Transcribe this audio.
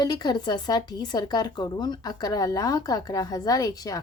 खर्चासाठी सरकारकडून 11,11,100.